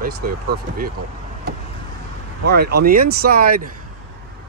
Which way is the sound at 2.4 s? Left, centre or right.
Right.